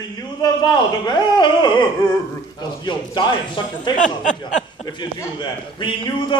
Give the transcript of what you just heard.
Renew the vow. Don't go, oh, you'll die and suck your face off if you do that. Renew the